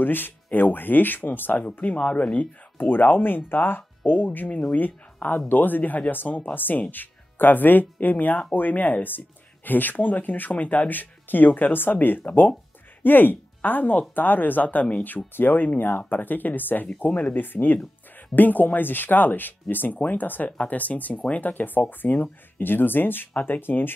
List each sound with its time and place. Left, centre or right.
0.0 s speech: left
1.6 s speech: left
2.3 s speech: left
15.3 s speech: left
17.4 s speech: left